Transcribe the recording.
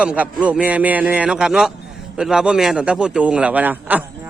มครับลูกแม่แม่แม่เนาะครับเนาะเพิ่นว่าบ่แม่ตั้งแต่ผู้จูงแล้ววะนะอ่ะ